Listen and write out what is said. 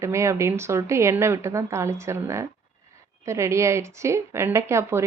அப்படின்னு சொல்லிட்டு எண்ணெய் விட்டு தான் தாளிச்சிருந்தேன். இப்போ ரெடி ஆயிடுச்சு வெண்டைக்காய் பொரியல்.